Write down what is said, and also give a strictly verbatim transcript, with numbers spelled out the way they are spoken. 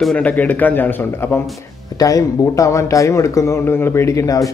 മിനിറ്റൊക്കെ എടുക്കാൻ ചാൻസ് ഉണ്ട്. അപ്പം ടൈം ബൂട്ടാവാൻ ടൈം എടുക്കുന്നതുകൊണ്ട് നിങ്ങൾ പേടിക്കേണ്ട ആവശ്യം.